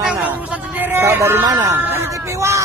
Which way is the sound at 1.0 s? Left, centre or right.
Right.